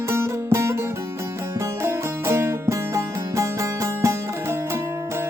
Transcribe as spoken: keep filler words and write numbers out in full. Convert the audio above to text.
(no speech)